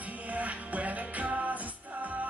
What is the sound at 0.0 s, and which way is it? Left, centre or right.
Music, right.